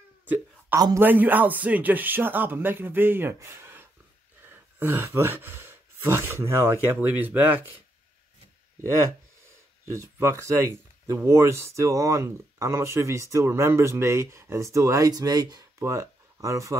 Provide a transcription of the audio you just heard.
I'm letting you out soon. Just shut up. I'm making a video. But fucking hell, I can't believe he's back. Yeah. Just fuck's sake. The war is still on. I'm not sure if he still remembers me and still hates me, but I don't.